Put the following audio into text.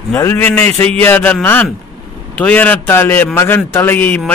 நல்வினை செய்யாத நான் துயரத்தாலே மகன் தலையை